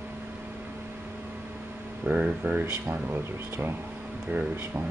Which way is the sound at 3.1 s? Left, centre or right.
Right.